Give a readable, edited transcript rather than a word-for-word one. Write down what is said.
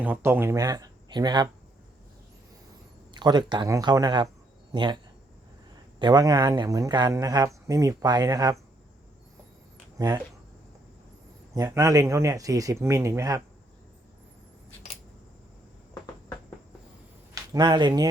หัวตรงเห็นไหมฮะเห็นไหมครับ ข้อแตกต่างของเขานะครับเนี่ย แต่ว่างานเนี่ยเหมือนกันนะครับ ไม่มีไฟนะครับ เนี่ยหน้าเลนส์เขาเนี่ย40 มิลเห็นไหมครับ หน้าเลนส์นี้